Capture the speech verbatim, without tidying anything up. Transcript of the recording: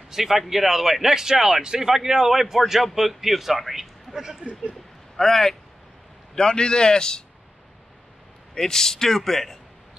See if I can get out of the way. Next challenge. See if I can get out of the way before Joe pukes on me. All right. Don't do this. It's stupid.